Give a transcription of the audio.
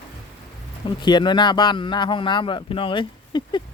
ต้องเขียนไว้หน้าบ้านหน้าห้องน้ำแล้วพี่น้องเอ้ย